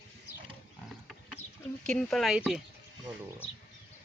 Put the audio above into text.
กินปลาไหลติ บ่รู้